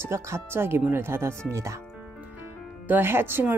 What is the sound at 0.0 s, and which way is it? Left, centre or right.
Speech, right.